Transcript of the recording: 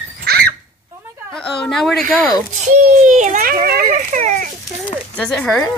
Oh my God. Uh-oh, now where'd it go? Gee, that hurts. Does it hurt?